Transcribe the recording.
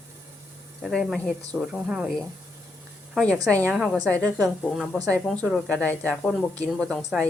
ก็เลยมาเฮ็ดสูตรของเฮาเอง เฮาอยากใส่หยังเฮาก็ใส่เด้อเครื่องปรุงนะบ่ใส่ผงชูรสก็ได้จ้ะคนบ่กินบ่ต้องใส่